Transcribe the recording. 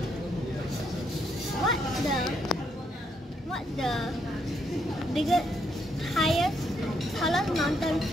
What's the biggest, highest, tallest mountain?